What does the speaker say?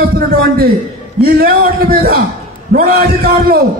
చేస్తున్నటువంటి ఈ లేఅవుట్ల మీద రుణాధికారులు.